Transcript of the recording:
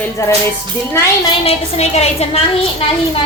जरा रेस्ट दिल. नाही नाही नाही, तसं नाही करायचं. नाही नाही.